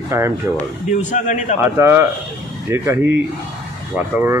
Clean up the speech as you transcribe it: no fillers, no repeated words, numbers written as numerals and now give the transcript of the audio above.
कायम ठेवावी. दिवसागणित आता जे काही वातावरण.